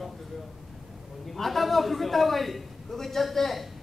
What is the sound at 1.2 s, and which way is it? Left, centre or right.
A man's voice, centre.